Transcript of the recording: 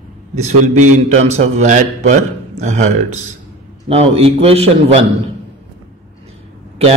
This will be in terms of watt per hertz. Now equation 1.